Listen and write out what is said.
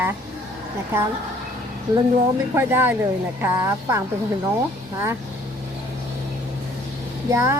นะคะ เรื่องร้องไม่ค่อยได้เลยนะคะ ฟังไปเถอะเนาะนะ ยา